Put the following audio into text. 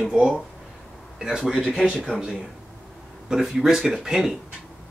Involved, and that's where education comes in. But if you're risking a penny,